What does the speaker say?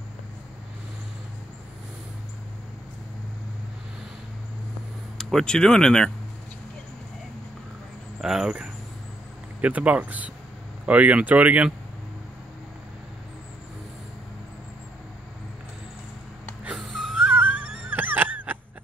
What you doing in there? Okay. Get the box. Oh, you gonna throw it again?